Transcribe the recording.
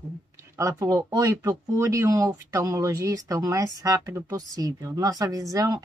Ela falou: oi, procure um oftalmologista o mais rápido possível. Nossa visão